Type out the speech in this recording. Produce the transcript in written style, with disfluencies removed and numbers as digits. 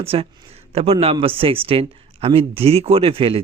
আছে। তারপর নাম্বার 16, আমি দেরি করে ফেলেছি।